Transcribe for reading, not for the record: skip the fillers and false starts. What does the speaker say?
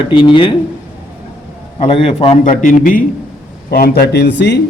13A, అలాగే form 13B, form 13C.